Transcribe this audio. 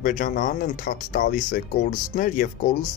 Ադրբեջանը անընդհատ տալիս է կորուստներ եւ կորուստ։